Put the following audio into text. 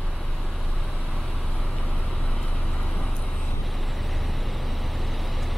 (no speech)